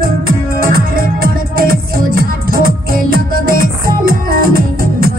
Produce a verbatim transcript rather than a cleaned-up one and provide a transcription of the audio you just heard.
अरे पड़ते सोझा ठोके लगबे सलामी।